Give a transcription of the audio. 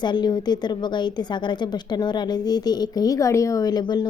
चालली होती. तर बघा, इथे सागराच्या बसस्टँडवर आले होते, इथे एकही गाडी अवेलेबल.